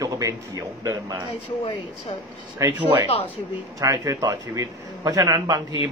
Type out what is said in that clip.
จงกระเบนเขียวเดินมา ให้ช่วย ให้ช่วย ต่อชีวิต ใช่ช่วยต่อชีวิต เพราะฉะนั้นบางที